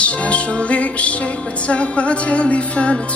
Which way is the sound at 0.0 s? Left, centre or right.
Left.